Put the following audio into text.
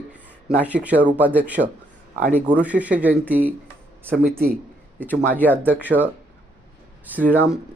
नाशिक शहर उपाध्यक्ष आणि गुरुशिष्य जयंती समिती याचे माजी अध्यक्ष श्रीराम.